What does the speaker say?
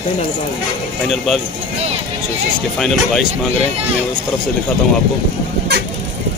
Final 22। अच्छा, इसके final 22 मांग रहे हैं। मैं उस तरफ से दिखाता हूँ आपको।